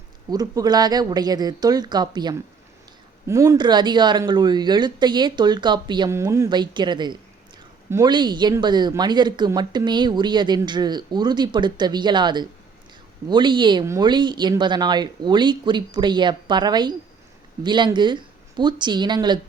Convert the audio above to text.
உறுப்புகளாக உடையது தொல்காப்பியம். மூன்று அதிகாரங்களுள் எழுத்தையே தொல்காப்பியம் முன் வைக்கிறது. மொழி என்பது மனிதர்க்கு மட்டுமே உரியதென்று உறுதிப்படுத்தவியலாது. ஒலியே மொழி என்பதனால் ஒலிக் குறிப்புடைய பறவை, விலங்கு, பூச்சி இனங்களுக்கு.